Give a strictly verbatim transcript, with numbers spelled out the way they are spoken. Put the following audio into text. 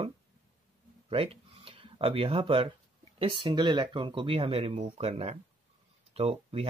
Right. अब यहाँ पर इस सिंगल इलेक्ट्रॉन को भी हमें रिमूव करना है, तो वी।